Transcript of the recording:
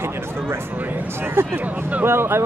Opinion of the refereeing. Well, I